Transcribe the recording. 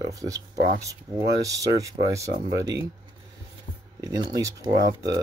So if this box was searched by somebody, they didn't at least pull out the